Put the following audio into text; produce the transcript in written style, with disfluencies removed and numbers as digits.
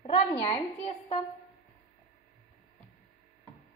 Равняем тесто.